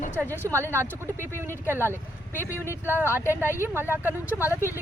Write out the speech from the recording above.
చేసి మళ్ళీ నడుచుకుంటూ పీపీ యూనిట్కి వెళ్ళాలి. పీపీ యూనిట్లో అటెండ్ అయ్యి మళ్ళీ అక్కడ నుంచి మళ్ళీ ఫీల్డ్.